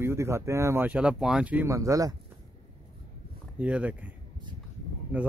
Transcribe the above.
View दिखाते हैं। माशाल्लाह 5वीं मंजिल है, ये देखें।